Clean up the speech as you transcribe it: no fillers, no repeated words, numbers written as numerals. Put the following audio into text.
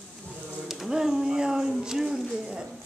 Romeo and Juliet.